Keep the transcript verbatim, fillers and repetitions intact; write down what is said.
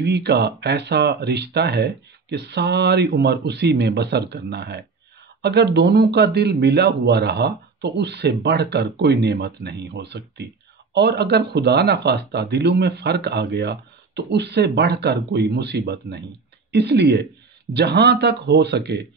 बीवी का ऐसा रिश्ता है कि सारी उम्र उसी में बसर करना है। अगर दोनों का दिल मिला हुआ रहा तो उससे बढ़कर कोई नेमत नहीं हो सकती, और अगर खुदा न खास्ता दिलों में फ़र्क आ गया तो उससे बढ़कर कोई मुसीबत नहीं। इसलिए जहाँ तक हो सके।